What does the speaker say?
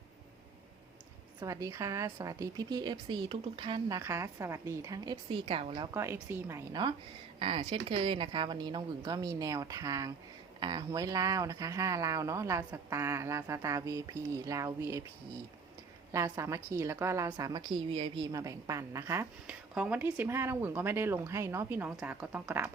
สวัสดีค่ะ สวัสดีพี่พี่ FC ทุกๆท่านนะคะ สวัสดีทั้ง FC เก่าแล้วก็ FC ใหม่เนาะ เช่นเคยนะคะ วันนี้น้องหวึงก็มีแนวทาง หวยลาวนะคะ5ลาวเนาะลาวสตาร์ลาวสตาร์ VIP ลาว VIP ลาวสามัคคีแล้วก็ลาวสามัคคี VIP มาแบ่งปันนะคะ ของวันที่ 15 น้องหวึงก็ไม่ได้ลงให้เนาะพี่น้องจ๋าก็ต้องกราบ